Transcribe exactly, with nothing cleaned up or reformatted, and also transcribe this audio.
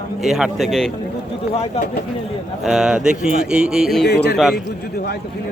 এই হাট থেকে। আহ, দেখি এই এই এই গরুটার।